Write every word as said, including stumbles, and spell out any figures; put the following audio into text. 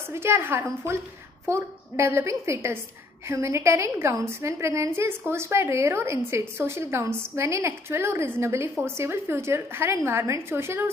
Which are harmful for developing fetus. Humanitarian grounds, when pregnancy is caused by rare or incest. Social grounds, when in actual or reasonably foreseeable future her environment, social or